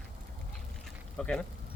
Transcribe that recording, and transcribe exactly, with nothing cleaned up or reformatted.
ఓకేనా?